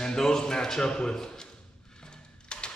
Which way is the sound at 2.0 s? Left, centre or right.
Left.